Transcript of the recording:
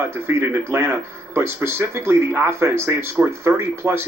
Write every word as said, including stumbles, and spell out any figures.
Defeated Atlanta, but specifically the offense. They had scored thirty plus.